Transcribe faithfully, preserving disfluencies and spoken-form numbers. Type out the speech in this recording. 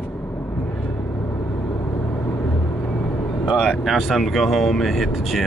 All right, now it's time to go home and hit the gym.